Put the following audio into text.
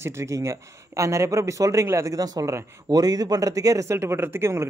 இருக்கீங்க. நிறைய பேர் அப்படி சொல்கிறீங்களே, அதுக்கு தான் சொல்கிறேன். ஒரு இது பண்ணுறதுக்கே ரிசல்ட் பண்ணுறதுக்கு இவங்களுக்கு.